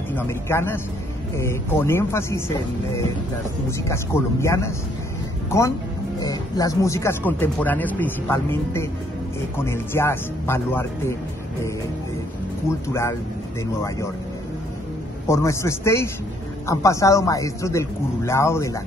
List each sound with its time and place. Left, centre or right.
0.1 s speech: centre
3.7 s speech: centre
6.1 s speech: centre
12.6 s speech: centre
13.8 s speech: centre
15.2 s speech: centre